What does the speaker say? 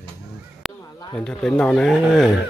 Los nrog peb noj na.